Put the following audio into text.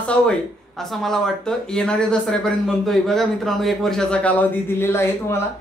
असावं असं मला वाटतं. येणाऱ्या दसऱ्यापर्यंत म्हणतोय. बघा मित्रांनो, एक वर्षाचा कालावधी दिलेला आहे तुम्हाला.